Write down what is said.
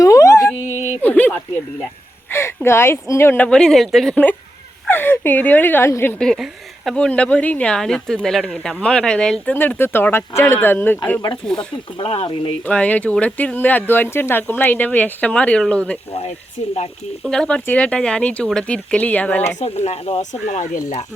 കാട്ടി കണ്ടില്ലേ? ഗായ്സ്, ഇന്റെ ഉണ്ടപ്പൊരി നിലത്തേക്കാണ് വീഡിയോയിൽ കാണിച്ചിട്ട്. അപ്പൊ ഉണ്ടപ്പൊരി ഞാൻ തിന്നൽ തുടങ്ങിയിട്ട് അമ്മ നിലത്തുനിന്ന് എടുത്ത് തുടച്ചാണ് തന്ന്. അത് ഇവിടെ ചൂടത്ത് നിൽക്കുമ്പോഴാണ് അറിയണേ. ചൂടത്തിരുന്ന് അധ്വാനിച്ചുണ്ടാക്കുമ്പോൾ അതിന്റെ വിഷമം അറിയുള്ളൂ. കുഴച്ചുണ്ടാക്കി. നിങ്ങളെ പറിച്ചിട്ടാ ഞാൻ ഈ ചൂടത്ത് ഇരിക്കലില്ലാന്നല്ലേ. ദോശ ഇടുന്ന മാതിരിയല്ല.